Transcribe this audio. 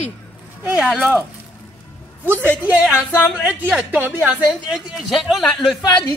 Et alors? Vous étiez ensemble et tu es tombé enceinte. Et le phare dit.